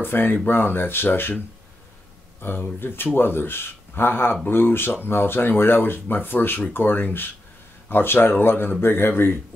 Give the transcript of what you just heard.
Fanny Brown that session. We did two others. Ha Ha Blue, something else. Anyway, that was my first recordings outside of lugging the big heavy